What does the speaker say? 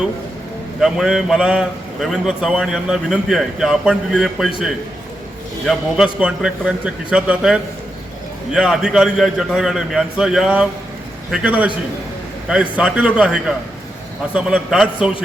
त्यामुळे मला रवींद्र चव्हाण यांना विनंती आहे की आपण दिलेले पैसे या बोगस कॉन्ट्रॅक्टरांच्या खिशात जात आहेत. या अधिकारी जे आहेत जठार मॅडम यांचं या ठेकेदाराशी काही साटेलोट आहे का, असा मला दाट संशय.